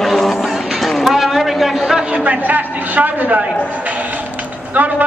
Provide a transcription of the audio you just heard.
Wow, Eric gave such a fantastic show today. Not